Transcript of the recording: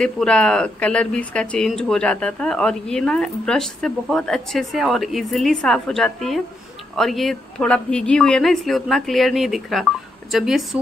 पूरा कलर भी इसका चेंज हो जाता था। और ये ना ब्रश से बहुत अच्छे से और इजीली साफ़ हो जाती है। और ये थोड़ा भीगी हुई है ना, इसलिए उतना क्लियर नहीं दिख रहा। जब ये सूख